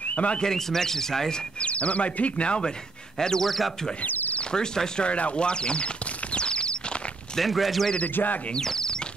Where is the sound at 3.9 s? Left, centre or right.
Left.